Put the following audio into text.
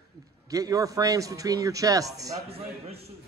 Get your frames between your chests.